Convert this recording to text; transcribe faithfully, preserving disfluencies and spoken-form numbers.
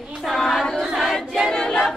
సాధు సజ్జనుల.